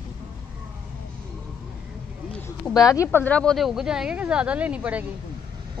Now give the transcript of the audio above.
उबैद, ये 15 पौधे उग जाएंगे कि ज़्यादा लेनी पड़ेगी?